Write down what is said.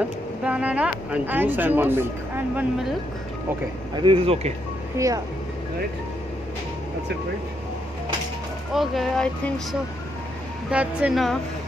Banana and juice and one milk. And one milk. Okay, I think this is okay. Yeah. Right? That's it, right? Okay, I think so. That's enough.